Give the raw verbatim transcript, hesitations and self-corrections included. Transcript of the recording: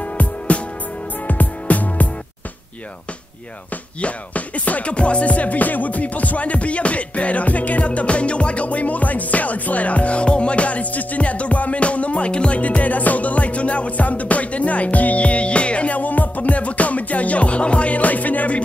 Yo, yo, yo. It's like a process every day with people trying to be a bit better. Picking up the pen, yo, I got way more lines than Scarlett's letter. Oh my god, it's just another rhyming on the mic. And like the dead, I saw the light, so now it's time to break the night. Yeah, yeah, yeah. And now I'm up, I'm never coming down, yo. I'm high in life and every